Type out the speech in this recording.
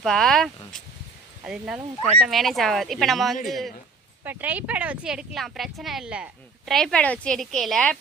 அது இருந்தாலும் கரெக்டாக மேனேஜ் ஆகாது. இப்போ நம்ம வந்து இப்போ ட்ரைபேடை வச்சு எடுக்கலாம், பிரச்சனை இல்லை. ட்ரைபேடை வச்சு எடுக்கையில்.